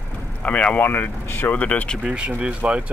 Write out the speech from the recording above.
I mean, I wanted to show the distribution of these lights.